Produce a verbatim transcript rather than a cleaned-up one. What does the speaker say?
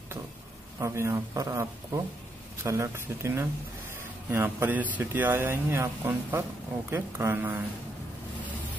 तो अब यहाँ पर आपको select city name, यहाँ पर ये सिटी आ जाएंगी, आपको उन पर ओके करना है।